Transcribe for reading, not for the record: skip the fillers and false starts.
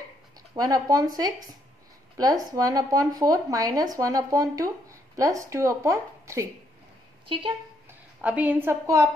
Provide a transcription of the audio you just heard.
1/6 plus 1/4 minus 1/2 plus 2/3। ठीक है, अभी इन सबको आप।